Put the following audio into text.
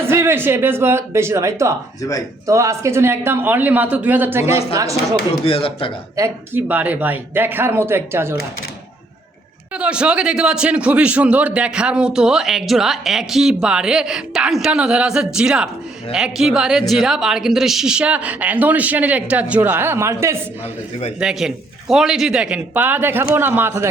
বেশি বেশ বেশি দাম, এই তো? জি ভাই। তো আজকের জন্য একদম অনলি মাত্র 2000 টাকায় ব্ল্যাক শোকিং। 2000 টাকা। একেবারে ভাই দেখার মতো একটা জোড়া। দর্শক দেখতে পাচ্ছেন খুবই সুন্দর দেখার মতো এক জোড়া একেবারে টান টান ধরা আছে জিরাফ, একেবারে জিরাফ। আর কিন্তু সীসা ইন্দোনেশিয়ানের একটা জোড়া, হ্যাঁ মাল্টেস। মালটা, জি ভাই। দেখেন কোয়ালিটি দেখেন, পা দেখাবো না মাথা।